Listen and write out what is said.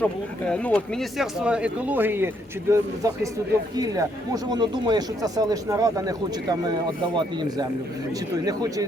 Ну от Міністерство екології чи захисту довкілля, може, воно думає, що ця селищна рада не хоче там віддавати їм землю, чи то не хоче.